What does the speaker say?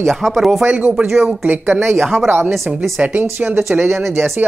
यहाँ पर प्रोफाइल के ऊपर जो है वो क्लिक करना है। यहाँ पर आपने सिंपली सेटिंग्स के अंदर चले जाना है। जैसे ही